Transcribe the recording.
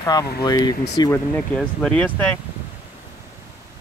Probably you can see where the nick is. Lydia, stay.